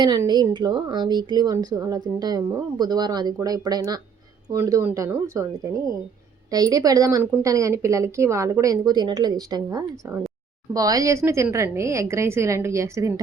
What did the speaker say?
అండి ఇంట్లో weekly once అలా తింటామేమో. బుధవారం అది కూడా ఎప్పుడైనా వండుతూ ఉంటాను. సో అందుకని డైలీ పెడదాం అనుకుంటాను, కానీ పిల్లలకి వాళ్ళు కూడా ఎందుకో తినట్లేదు ఇష్టంగా. సో బాయిల్ చేసిన తినరండి, ఎగ్ రైస్ ఇలాంటివి చేస్తే తింటారు.